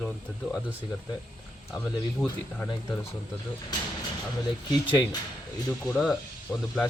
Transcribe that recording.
ಇರುವಂಥದ್ದು ಅದು ಸಿಗುತ್ತೆ. ಆಮೇಲೆ ವಿಭೂತಿ ಹಣೆಗೆ ಧರಿಸುವಂಥದ್ದು. ಆಮೇಲೆ ಕೀ ಚೈನ್, ಇದು ಕೂಡ ಒಂದು ಪ್ಲಾಸ್ಟಿಕ್.